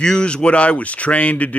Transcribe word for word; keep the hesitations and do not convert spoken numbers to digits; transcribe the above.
Use what I was trained to do.